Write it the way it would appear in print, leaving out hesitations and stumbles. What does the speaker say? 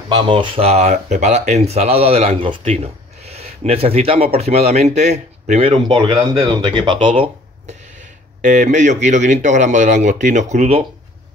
Vamos a preparar ensalada de langostino. Necesitamos aproximadamente, primero un bol grande donde quepa todo, medio kilo, 500 gramos de langostinos crudos.